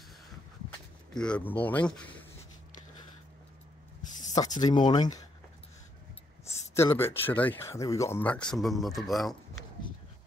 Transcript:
Good morning. Saturday morning. Still a bit chilly. I think we've got a maximum of about